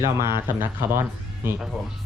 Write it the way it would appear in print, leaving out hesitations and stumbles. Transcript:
เรามาสำนักคาร์บอนนี่ ครับผม